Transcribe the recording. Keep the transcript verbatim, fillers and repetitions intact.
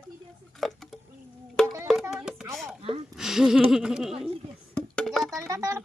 যতটা তোমার।